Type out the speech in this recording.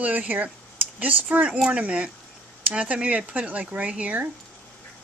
Glue here, just for an ornament. And I thought maybe I'd put it like right here.